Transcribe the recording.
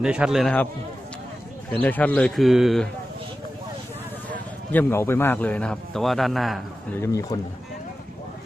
ได้ชัดเลยนะครับ เห็นได้ชัดเลยคือ เงียบเหงาไปมากเลยนะครับ แต่ว่าด้านหน้าเดี๋ยวจะมีคน